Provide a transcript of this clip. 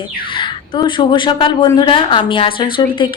তো শুভ সকাল বন্ধুরা, আমি আসানসোল থেকে।